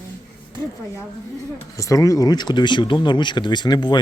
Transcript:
Припаяв. Просто ручку дивись, чи удобна ручка, дивись, вони бувають.